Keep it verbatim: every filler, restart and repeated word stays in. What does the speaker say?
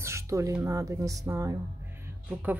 Что ли, надо, не знаю. Рукав.